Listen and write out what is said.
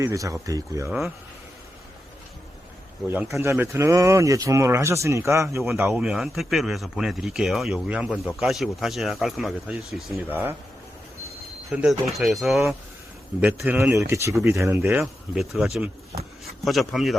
작업되어 있고요. 요 양탄자 매트는 이제 주문을 하셨으니까 요거 나오면 택배로 해서 보내드릴게요. 요 위에 한 번 더 까시고 타셔야 깔끔하게 타실 수 있습니다. 현대자동차에서 매트는 이렇게 지급이 되는데요. 매트가 좀 허접합니다.